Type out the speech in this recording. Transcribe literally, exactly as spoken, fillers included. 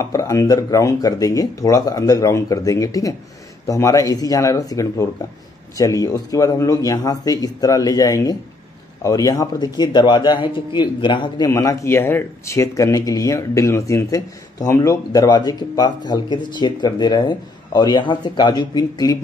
पर अंदर ग्राउंड कर देंगे, थोड़ा सा अंदर ग्राउंड कर देंगे, ठीक है। तो हमारा एसी जहाँ लग रहा है सेकंड फ्लोर का। चलिए उसके बाद हम लोग यहाँ से इस तरह ले जाएंगे और यहाँ पर देखिए दरवाज़ा है, क्योंकि ग्राहक ने मना किया है छेद करने के लिए ड्रिल मशीन से, तो हम लोग दरवाजे के पास हल्के से छेद कर दे रहे हैं और यहाँ से काजू पिन क्लिप।